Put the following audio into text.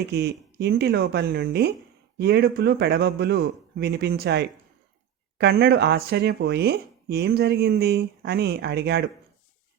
ఇంటి లోపల నుండి ఏడుపులు పెడబొబ్బులు వినిపించాయి. కన్నడు ఆశ్చర్యపోయి ఏం జరిగింది అని అడిగాడు.